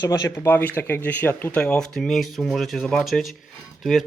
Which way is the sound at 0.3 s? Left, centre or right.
Left.